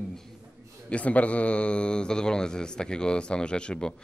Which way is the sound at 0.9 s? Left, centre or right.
Left.